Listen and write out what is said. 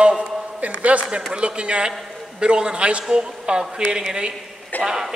Investment, we're looking at middle and high school, creating an